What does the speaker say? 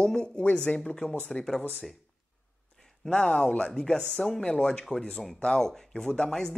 Como o exemplo que eu mostrei para você. Na aula Ligação Melódica Horizontal, eu vou dar mais